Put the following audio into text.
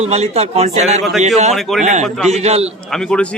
মালিতা কন্টেনার কথা কেউ মনে করেনি, একমাত্র ডিজিটাল আমি করেছি।